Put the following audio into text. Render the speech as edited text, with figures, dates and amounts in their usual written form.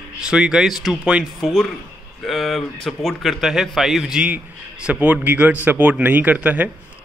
सो ये guys 2.4 support करता है, 5G support, gigahertz support नहीं करता है।